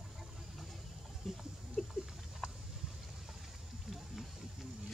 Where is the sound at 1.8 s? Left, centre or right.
Centre.